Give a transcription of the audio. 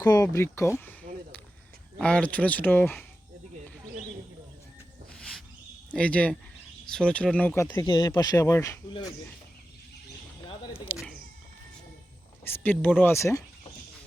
বৃক্ষ আর ছোট ছোট এই যে ছোট ছোট নৌকা থেকে এপাশে আবার স্পিড বোটও আছে।